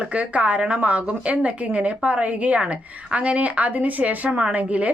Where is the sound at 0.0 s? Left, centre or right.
Right.